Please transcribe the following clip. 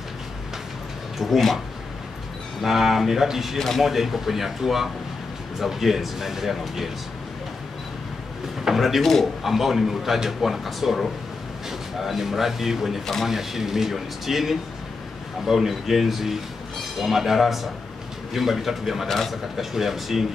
Tuhuma, na miradi 21 iko kwenye hatua za ujenzi, naendelea na ujenzi. Mradi huo ambao nimeutaja kuwa na kasoro ni mradi wenye thamani ya shilingi milioni 60 ambao ni ujenzi wa madarasa, vyumba vitatu vya madarasa katika shule ya msingi.